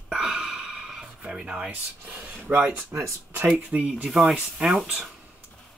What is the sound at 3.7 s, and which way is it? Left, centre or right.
Speech, right.